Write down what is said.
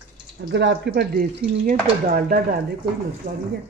अगर आपके पास देसी नहीं है तो डालडा डालें, कोई मसला नहीं है।